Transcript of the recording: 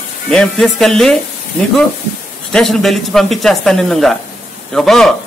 మేము తీసుకెళ్లి నీకు స్టేషన్ బెయిల్ ఇచ్చి పంపించేస్తాను నిన్ను. ఇక పో.